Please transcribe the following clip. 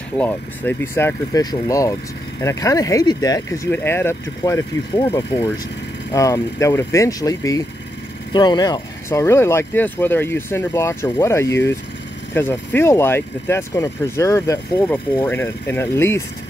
Logs. They'd be sacrificial logs. And I kind of hated that because you would add up to quite a few 4x4s that would eventually be thrown out. So I really like this, whether I use cinder blocks or what I use, because I feel like that that's going to preserve that 4x4 and at least